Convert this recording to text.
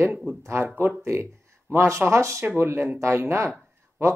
উদ্ধার করতে। মা সহাস্যে বললেন, তাই না?